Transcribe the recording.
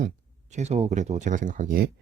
최소 그래도 제가 생각하기에.